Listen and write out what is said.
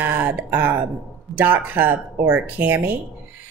Add DocHub or Kami.